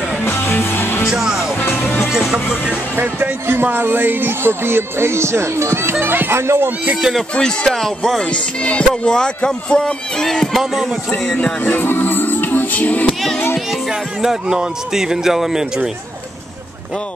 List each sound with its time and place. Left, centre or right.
0.2 s music: left
1.1 s speech: centre
1.6 s music: left
2.5 s speech: centre
3.0 s speech: right
7.2 s speech: centre
7.7 s music: centre
8.2 s music: left
9.0 s speech: centre
10.6 s speech: centre
11.6 s music: left
13.7 s speech: centre